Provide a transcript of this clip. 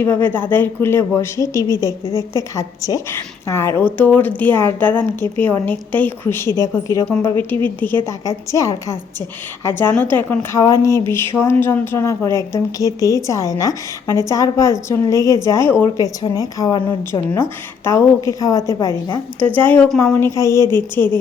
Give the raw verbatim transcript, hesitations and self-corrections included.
কীভাবে দাদার কুলে বসে টিভি দেখতে দেখতে খাচ্ছে। আর ও তো ওর দিয়ে আর দাদানকে পেয়ে অনেকটাই খুশি। দেখো কীরকমভাবে টিভির দিকে তাকাচ্ছে আর খাচ্ছে। আর জানো তো এখন খাওয়া নিয়ে ভীষণ যন্ত্রণা করে, একদম খেতেই চায় না, মানে চার পাঁচজন লেগে যায় ওর পেছনে খাওয়ানোর জন্য, তাও ওকে খাওয়াতে পারি না। তো যাই হোক, মামুনি খাইয়ে দিচ্ছে এদিকে।